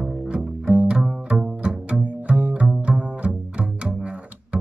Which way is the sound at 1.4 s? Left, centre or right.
Right.